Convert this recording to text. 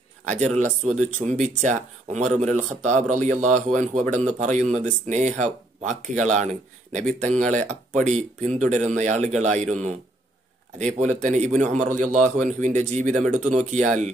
ഹജറുൽ അസ്വദ് ചുംബിച്ച ഉമർ ഇബ്നുൽ ഖത്താബ് റളിയല്ലാഹു അൻഹു അവിടുന്ന് പറയുന്നത് സ്നേഹ വാക്കുകളാണ്. നബി തങ്ങളെ അപ്പടി പിന്തുടരുന്ന ആളുകളായിരുന്നു. അതേപോലെ തന്നെ ഇബ്നു ഉമർ റളിയല്ലാഹു അൻഹുവിന്റെ ജീവിതം എടുത്തു നോക്കിയാൽ